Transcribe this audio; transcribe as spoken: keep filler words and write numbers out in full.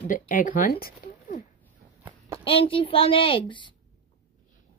The egg hunt. And she found eggs.